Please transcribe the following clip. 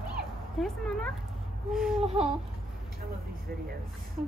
There's Mama. Oh. I love these videos.